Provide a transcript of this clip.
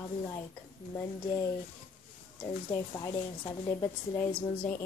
Probably like Monday, Thursday, Friday, and Saturday. But today is Wednesday.